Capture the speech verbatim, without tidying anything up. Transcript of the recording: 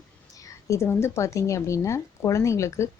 இது வந்து பார்த்திங்க அப்படின்னா குழந்தைங்களுக்கு.